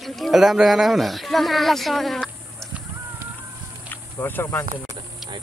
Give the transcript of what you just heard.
अलि राम्रो खाना खाऊ न।